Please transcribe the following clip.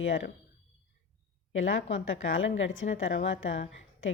ఇలా కొంతకాలం గడిచిన తర్వాత.